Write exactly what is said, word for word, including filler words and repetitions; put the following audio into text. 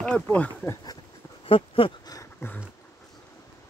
Pour...